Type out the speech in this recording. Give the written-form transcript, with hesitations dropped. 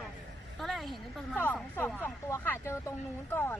ตอนแรกเห็นประมาณ สองตัวค่ะ เจอตรงนู้นก่อน